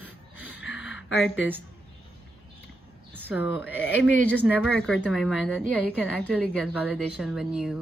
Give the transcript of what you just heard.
Artist. So, I mean, it just never occurred to my mind that, yeah, you can actually get validation when you